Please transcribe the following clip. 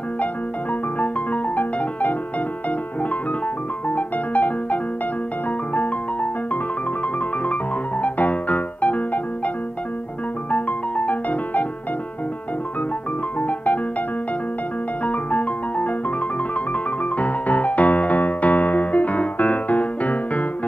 (no speech)